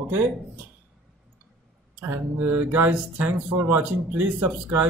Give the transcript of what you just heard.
Okay, and guys, thanks for watching. Please subscribe.